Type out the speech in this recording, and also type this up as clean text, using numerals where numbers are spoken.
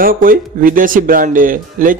यह कोई विदेशी ब्रांड है, लेकिन।